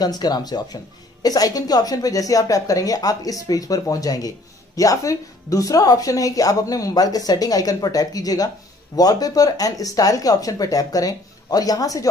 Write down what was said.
के नाम से ऑप्शन। इस आइकन के ऑप्शन पे जैसे आप टैप करेंगे आप इस पेज पर पहुंच जाएंगे। या फिर दूसरा ऑप्शन है कि आप अपने मोबाइल के सेटिंग आइकन पर टैप कीजिएगा, wallpaper and style के ऑप्शन पर टैप करें और यहाँ से जो